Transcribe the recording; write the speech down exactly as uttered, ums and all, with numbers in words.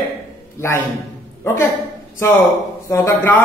line. Okay, so so the graph.